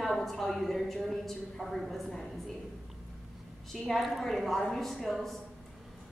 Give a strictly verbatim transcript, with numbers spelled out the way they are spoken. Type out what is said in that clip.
Will tell you that her journey to recovery was not easy. She had to learn a lot of new skills.